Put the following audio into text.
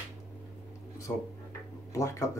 So black at the